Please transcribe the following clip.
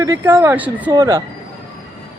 Bebekler var şimdi sonra.